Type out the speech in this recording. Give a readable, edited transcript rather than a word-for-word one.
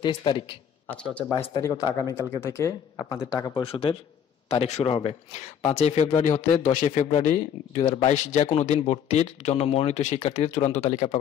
23 তারিখ, আজকে হচ্ছে 22 তারিখ, অর্থাৎ আগামীকালকে থেকে আপনাদের টাকা পরিশোধের তারিখ শুরু হবে। 5ই ফেব্রুয়ারি হতে 10ই ফেব্রুয়ারি 2022 যে কোনো দিন ভর্তির জন্য মনোনীত শিক্ষার্থীদের চূড়ান্ত তালিকা।